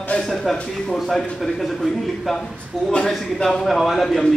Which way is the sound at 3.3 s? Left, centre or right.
Centre.